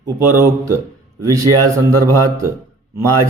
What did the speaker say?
उपरोक्त विषयासंदर्भात. माझी.